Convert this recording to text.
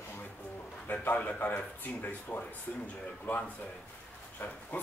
Cum e cu detaliile care țin de istorie, sânge, gloanțe. Cum